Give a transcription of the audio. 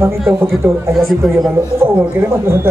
Mamita, un poquito allácito, llévalo. Por favor, queremos presentar.